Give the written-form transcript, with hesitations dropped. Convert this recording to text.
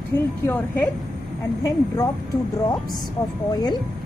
Tilt your head and then drop 2 drops of oil.